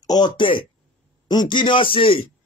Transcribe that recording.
Ọ̀tẹ̀ nkí ni wọ́n ṣe?